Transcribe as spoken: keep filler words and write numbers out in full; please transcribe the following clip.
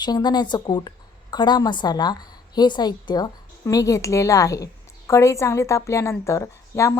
शेंगदाण्याचं कूट, खडा मसाला हे साहित्य मी घेतलेलं आहे. कढई चांगली तापल्यानंतर या.